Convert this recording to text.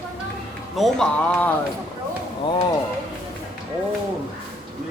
너무 많아. 오.